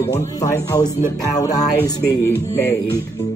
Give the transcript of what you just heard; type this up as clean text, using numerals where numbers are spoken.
Won't find house in the paradise we make.